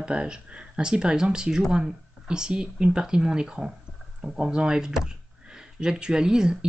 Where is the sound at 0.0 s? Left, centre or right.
Centre.